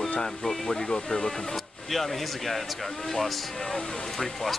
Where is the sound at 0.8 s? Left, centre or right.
Left.